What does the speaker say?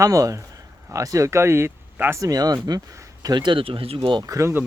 3월 아시 얼까리 땄으면, 응? 결제도 좀 해주고 그런 거.